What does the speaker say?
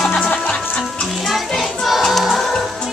We are thankful.